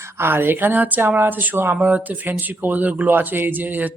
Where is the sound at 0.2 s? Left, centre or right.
Right.